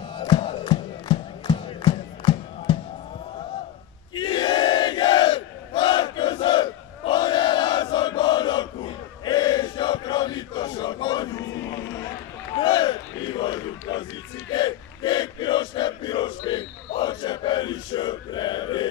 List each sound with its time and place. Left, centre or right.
0.2 s music: left
4.1 s battle cry: centre
12.5 s battle cry: centre